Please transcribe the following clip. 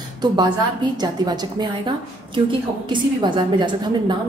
तो बाजार भी जातिवाचक में आएगा क्योंकि हम किसी भी बाजार में जा सकते हैं, हमने नाम।